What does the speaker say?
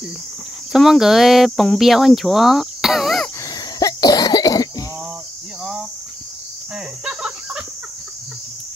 Xong mọi người bồng bia ăn chúa.